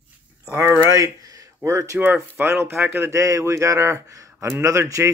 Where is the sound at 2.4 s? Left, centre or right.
Right.